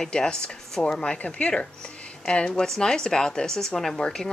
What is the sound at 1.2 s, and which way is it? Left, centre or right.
Speech, left.